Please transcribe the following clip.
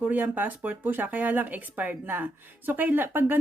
Korean passport po siya, kaya lang expired na. So, pag